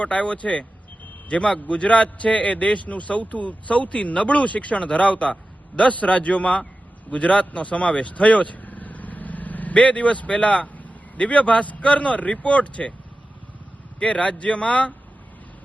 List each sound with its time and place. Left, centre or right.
0.0 s a man's voice: left
14.0 s a man's voice: left